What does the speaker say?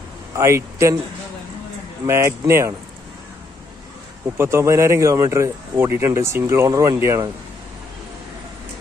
i10 മാഗ്നയാണ്. 39,000 kilometre ഓടിയിട്ടുണ്ട്. Single owner വണ്ടിയാണ്.